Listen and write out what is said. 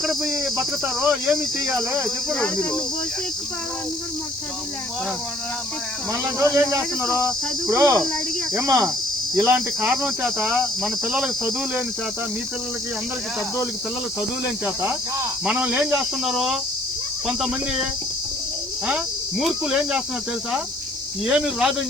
ఎక్కడ పోయి బతుకుతారో, ఏమి చెయ్యాలి చెప్పరు మీరు. బస్సు ఎక్కుకోవాలని కూడా మాకు చదువు లేక. మనలాంటి వాళ్ళు ఏం చేస్తున్నారు ఇప్పుడు? ఏమ్మా, ఇలాంటి కారణం చేత మన పిల్లలకి చదువు లేని చేత, మీ పిల్లలకి అందరికి పెద్దోళ్ళకి పిల్లలకి చదువు లేని చేత మనల్ని ఏం చేస్తున్నారు కొంతమంది మూర్ఖులు ఏం చేస్తున్నారు తెలుసా? ఏమి రాదని.